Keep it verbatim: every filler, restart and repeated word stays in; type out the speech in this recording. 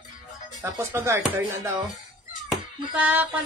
Tapos pag garter na daw. Mapa.